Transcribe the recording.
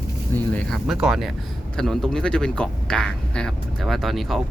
นี่เลยครับ เมื่อก่อนเนี่ยถนนตรงนี้ก็จะเป็นเกาะกลางนะครับ แต่ว่าตอนนี้เขาเอา